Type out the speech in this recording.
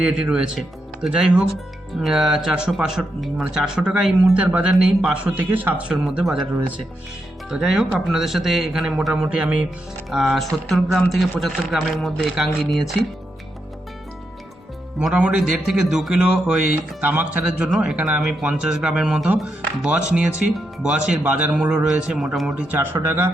রেটই রয়েছে। তো যাই হোক, 400 500 মানে 400 টাকা এই মুহূর্তে আর বাজার নেই, 500 থেকে 700-র মধ্যে বাজার রয়েছে। তো যাই হোক, আপনাদের সাথে এখানে মোটামুটি আমি 70 গ্রাম থেকে 75 গ্রামের মধ্যে একাঙ্গি নিয়েছি। মোটামুটি 1.5 থেকে 2 কিলো ওই তামাক ছালের জন্য এখানে আমি 50 গ্রামের মতো বচ নিয়েছি। বচের বাজার মূল্য রয়েছে মোটামুটি 400 টাকা।